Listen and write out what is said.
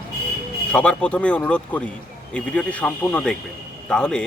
সবার প্রথমে অনুরোধ করি, এই ভিডিওটি সম্পূর্ণ দেখবেন, তাহলে।